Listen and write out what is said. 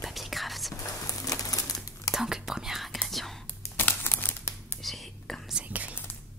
Papier craft. Donc, premier ingrédient, j'ai comme c'est écrit.